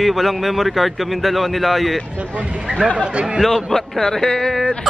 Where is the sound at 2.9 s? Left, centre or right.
Right.